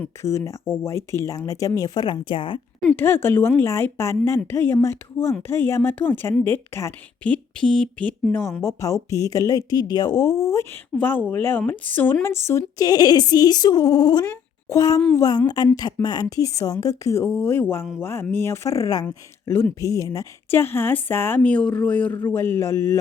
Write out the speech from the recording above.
คืนน่ะเอาไว้ทีหลังนะจ๊ะเมียฝรั่งจ๋าเธอก็หลวงหลายปานนั่นเธออย่ามาท่วงเธออย่ามาท่วงฉันเด็ดขาดผิดพี่ผิดน้องบ่เผาผีกันเลยทีเดียวโอ้ยเว้าแล้วมันศูนย์มันศูนย์เจสีศูนย์ความหวังอันถัดมาอันที่สองก็คือโอ้ยหวังว่าเมียฝรั่งรุ่นพี่นะจะหาสามีรวยรวยหล่